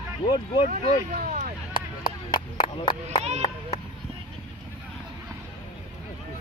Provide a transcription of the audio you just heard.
Good good good.